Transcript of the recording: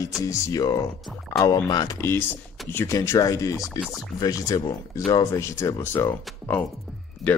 It is your Awamaki is, you can try this. It's vegetable. It's all vegetable. So, oh, there.